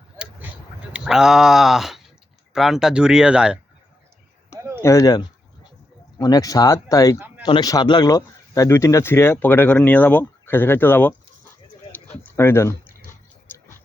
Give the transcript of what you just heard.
আহ, প্রাণটা জুড়িয়ে যায়। এই যে অনেক স্বাদ, তাই অনেক স্বাদ লাগলো, তাই দুই তিনটা ছিঁড়ে পকেটে করে নিয়ে যাবো, খেতে খাইতে যাবো। এই দেন।